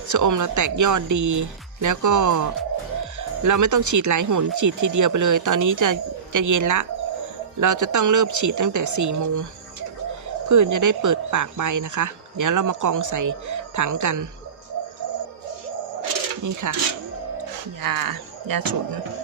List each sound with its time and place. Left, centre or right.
0.1 s speech: right
10.5 s speech: right
16.4 s speech: right
17.8 s speech: right